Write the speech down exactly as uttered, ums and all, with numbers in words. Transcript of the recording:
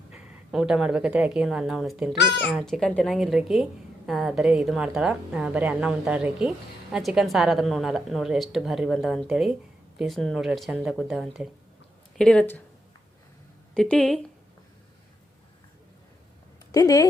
ಊಟ ಮಾಡ್ಬೇಕಂತ ಆಕಿನೂ ಅನ್ನ ಉಣಿಸ್ತೀನಿ ರೀ. ಚಿಕನ್ ತಿನ್ನಂಗಿಲ್ಲ ರೀ ಆಕಿ, ಬರೀ ಇದು ಮಾಡ್ತಾಳೆ, ಬರೀ ಅನ್ನ ಉಣ್ತಾಳೆ ರೀ ಆಕಿ. ಚಿಕನ್ ಸಾರು ಆದ್ರೆ ಉಣಲ್ಲ. ನೋಡ್ರಿ ಎಷ್ಟು ಭಾರಿ ಬಂದವ ಅಂತೇಳಿ. ಪೀಸ್ ನೋಡ್ರಿ ಎಷ್ಟು ಚಂದ ಕುದ್ದಾವ ಅಂತೇಳಿ. ಹಿಡಿ ರಚ್ಚು ತಿತ್ತಿ ತಿಂದಿ.